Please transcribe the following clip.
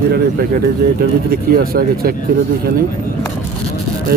এই প্যাকেটে যে এটার ভিতরে কি আছে আগে চেক করে দেখে নিই।